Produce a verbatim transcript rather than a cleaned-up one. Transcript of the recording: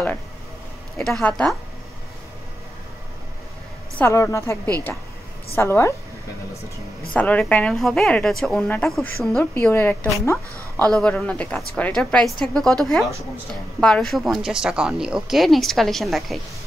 Colour. এটা হাতা, সালোয়ার না থাকবে, এটা সালোয়ার, সালোয়ারের প্যানেল হবে। আর এটা হচ্ছে ওড়নাটা, খুব সুন্দর পিওরের একটা ওড়না, অল ওভার ওড়নাতে কাজ করে। এটার প্রাইস থাকবে কত ভাইয়া? বারোশো পঞ্চাশ টাকা only. ওকে, নেক্সট কালেকশন দেখাই।